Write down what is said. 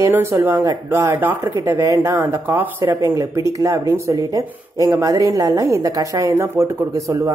வேணும்னு சொல்லுவாங்க. டாக்டர் கிட்ட வேண்டாம், அந்த காஃப் சிரப் எங்களுக்கு பிடிக்கல அப்படின்னு சொல்லிட்டு எங்க மதுரையிலலாம் இந்த கஷாயம் தான் போட்டு கொடுக்க சொல்லுவாங்க.